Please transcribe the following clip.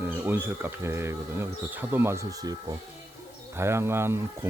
온실 카페거든요. 그래서 차도 마실 수 있고 다양한.